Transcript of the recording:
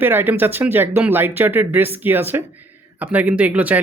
Item চাচ্ছেন যে একদম লাইট চার্টের ড্রেস কি আছে, আপনারা কিন্তু এগুলো চাইলে।